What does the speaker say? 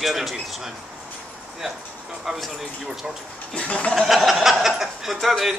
20 at the time. Yeah, I was only... You were 30. But that